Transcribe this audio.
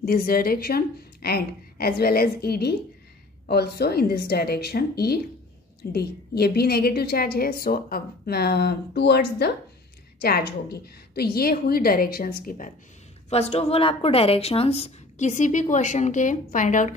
This direction and as well as ED also in this direction, ED. ये भी negative charge है, सो अब towards the charge होगी। तो ये हुई डायरेक्शंस की बात। First of all आपको डायरेक्शंस किसी भी क्वेश्चन के फाइंड आउट।